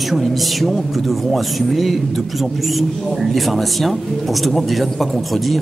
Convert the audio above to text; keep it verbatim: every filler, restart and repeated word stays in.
Les missions que devront assumer de plus en plus les pharmaciens pour justement déjà ne pas contredire.